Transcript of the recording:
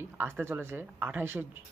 আসতে চলেছে 28শে।